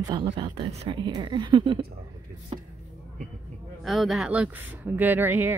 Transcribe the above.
It's all about this right here. It's all good stuff. Oh, that looks good right here.